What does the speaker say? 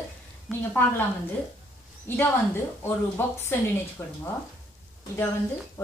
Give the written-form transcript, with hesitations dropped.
நீங்கள் பார்க்கலாம் வந்து இதை வந்து ஒரு பாக்ஸ் நினைச்சுக்கொள்ளுங்க. இதை வந்து.